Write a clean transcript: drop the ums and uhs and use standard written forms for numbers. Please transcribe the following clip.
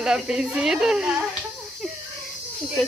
La piscina. Está